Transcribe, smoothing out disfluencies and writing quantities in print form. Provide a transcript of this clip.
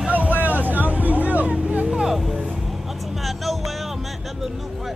Nowhere else, y'all. We here. I'm talking about nowhere, man. That little note right.